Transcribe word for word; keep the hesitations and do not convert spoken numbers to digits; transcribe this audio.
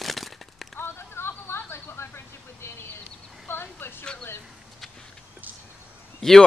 Oh, that's an awful lot like what my friendship with Danny is. Fun, but short-lived. You.